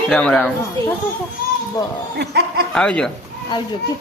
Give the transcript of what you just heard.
રામ રામ. આવજો. આવજો.